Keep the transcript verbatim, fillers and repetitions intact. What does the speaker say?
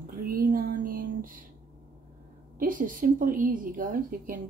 Green onions. This is simple, easy, guys. You can